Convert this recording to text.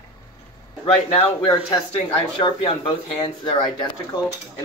Right now we are testing, I have Sharpie on both hands, they're identical, and